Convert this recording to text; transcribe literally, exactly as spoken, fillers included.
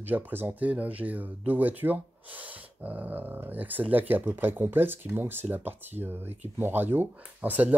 Déjà présenté, là j'ai deux voitures. Il n'y a que celle-là qui est à peu près complète. Ce qui me manque, c'est la partie euh, équipement radio. Alors celle-là,